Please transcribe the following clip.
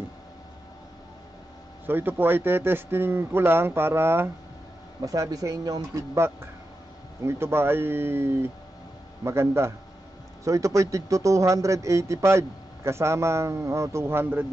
So ito po ay tetesting ko lang para masabi sa inyo ang feedback kung ito ba ay maganda. So ito po ay tig 285 kasamang 200.